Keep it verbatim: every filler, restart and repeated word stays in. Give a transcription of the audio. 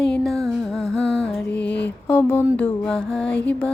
না রে, ও বন্ধু আইবা।